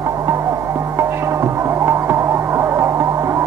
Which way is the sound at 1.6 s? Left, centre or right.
Right.